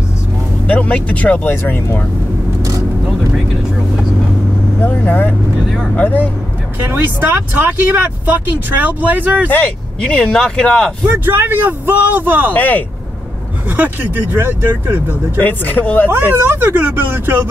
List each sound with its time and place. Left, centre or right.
0.7 s speech: centre
4.8 s vehicle: left
5.9 s speech: left
6.8 s speech: right
9.5 s speech: centre
11.1 s speech: right
12.5 s speech: left
13.7 s speech: right
15.4 s speech: left
16.1 s speech: right